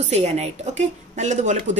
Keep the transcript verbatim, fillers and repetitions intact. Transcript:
ചെയ്യാനായിട്ട്. ഓക്കെ, നല്ലതുപോലെ പുതിർ